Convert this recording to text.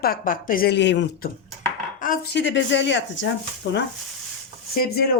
Bak bak, bezelyeyi unuttum. Az bir şey de bezelye atacağım buna. Sebzeli.